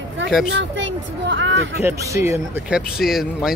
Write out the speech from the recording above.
That's nothing to what I They kept saying.